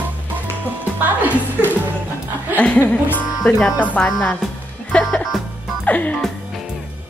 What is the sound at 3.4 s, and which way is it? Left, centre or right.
Speech, left.